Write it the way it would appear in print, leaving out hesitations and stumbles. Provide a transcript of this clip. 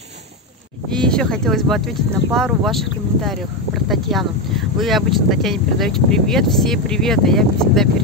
И еще хотелось бы ответить на пару ваших комментариев про Татьяну. Вы обычно Татьяне передаете привет, все приветы. Я всегда